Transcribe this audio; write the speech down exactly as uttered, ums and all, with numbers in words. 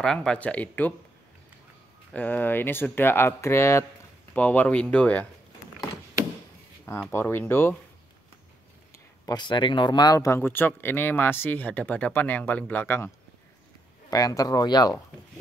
Pajak hidup. Eh, ini sudah upgrade power window ya. Nah, power window, power steering normal, bangku jok ini masih hadap-hadapan yang paling belakang. Panther Royal.